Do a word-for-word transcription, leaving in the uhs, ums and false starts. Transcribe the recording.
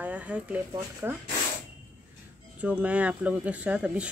आया है clay pot का, जो मैं आप लोगों के साथ अभी।